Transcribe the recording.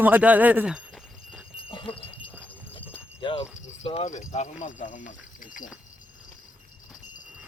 Hadi hadi hadi. Ya Mustafa abi takılmaz takılmaz. Bekle.